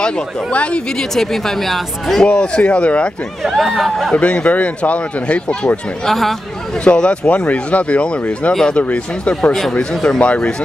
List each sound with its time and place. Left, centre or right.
0.0 s speech: left
1.1 s speech: centre
2.2 s speech: centre
3.4 s speech: centre
4.1 s speech: left
6.0 s speech: centre
6.8 s speech: left
9.3 s speech: centre
10.2 s speech: left